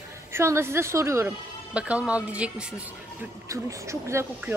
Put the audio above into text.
Şu anda size soruyorum. Bakalım al diyecek misiniz? Turuncusu çok güzel kokuyor.